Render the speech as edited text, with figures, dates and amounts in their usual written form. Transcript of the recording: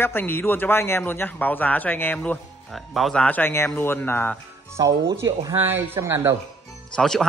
Phép thanh lý luôn cho bác anh em luôn nhá, báo giá cho anh em luôn. Đấy, báo giá cho anh em luôn là 6.200.000 đồng. 6.200.000.